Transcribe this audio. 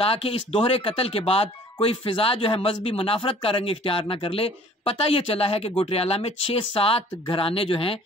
ताकि इस दोहरे कत्ल के बाद कोई फ़िज़ा जो है मजहबी मुनाफरत का रंग इख्तियार ना कर ले। पता ये चला है कि गोटरियाला में 6-7 घराने जो हैं।